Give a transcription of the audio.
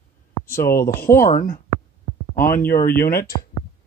So the horn on your unit